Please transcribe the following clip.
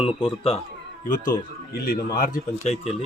ಕೋರುತ್ತಾ ಇವತ್ತು ಇಲ್ಲಿ ನಮ್ಮ RG ಪಂಚಾಯಿತಿಯಲ್ಲಿ.